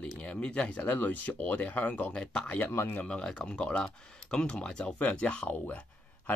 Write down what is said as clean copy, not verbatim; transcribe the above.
嘅，咁呢啲其實咧類似我哋香港嘅大1蚊咁樣嘅感覺啦。咁同埋就非常之厚嘅。係。